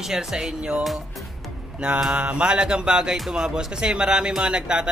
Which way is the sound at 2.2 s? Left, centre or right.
Centre.